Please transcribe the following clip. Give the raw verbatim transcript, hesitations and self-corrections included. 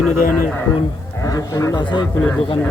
বিভিন্ন ধরনের ফুল, যে ফুল আছে, এই ফুলের দোকান।